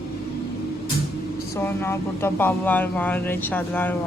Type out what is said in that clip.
Sonra burada ballar var, reçeller var.